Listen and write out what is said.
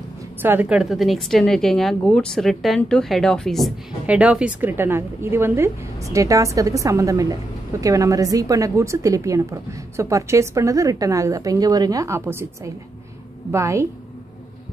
So அதுக்கு அடுத்தது next என்ன இருக்குங்க? Goods return to head office. Head ஆஃபீஸ்க்கு ரிட்டர்ன் ஆகுது. இது வந்து டெட்டாஸ்க்கு அதுக்கு சம்மந்தம் இல்லை, ஓகேவா? நம்ம ரிசீவ் பண்ண கூட்ஸ் திருப்பி அனுப்புகிறோம். ஸோ பர்ச்சேஸ் பண்ணது ரிட்டர்ன் ஆகுது. அப்போ எங்கே வருங்க? ஆப்போசிட் சைடில் பை.